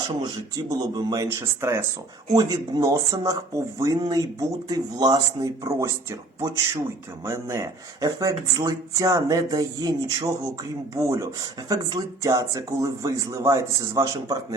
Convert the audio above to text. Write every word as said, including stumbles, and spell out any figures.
Вашому житті було би менше стресу. У відносинах повинний бути власний простір. Почуйте мене. Ефект злиття не дає нічого, окрім болю. Ефект злиття — це коли ви зливаєтеся з вашим партнером.